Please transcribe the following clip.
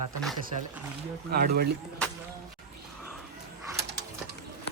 ಪ್ರಾಥಮಿಕ ಶಾಲೆ ಆಡುವಳ್ಳಿ.